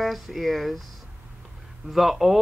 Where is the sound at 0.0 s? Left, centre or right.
Centre.